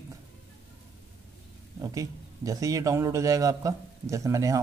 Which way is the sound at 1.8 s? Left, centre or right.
Centre.